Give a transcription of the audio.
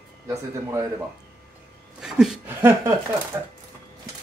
痩せてもらえれば。